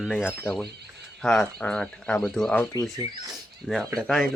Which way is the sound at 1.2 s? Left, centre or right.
Centre.